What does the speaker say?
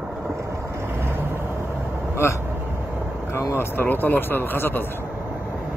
КамАЗдар отала баштады, качат азыр.